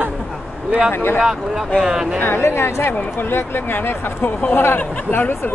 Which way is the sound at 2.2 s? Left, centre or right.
Left.